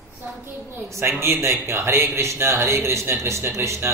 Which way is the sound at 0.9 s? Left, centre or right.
Right.